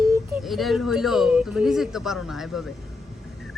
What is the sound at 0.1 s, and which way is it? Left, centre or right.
Speech, centre.